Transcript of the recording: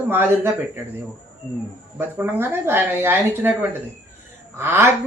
మాదిరిగా పెట్టాడు దేవుడు. బతికుండగానే ఆయన ఇచ్చినటువంటిది. ఆజ్ఞ.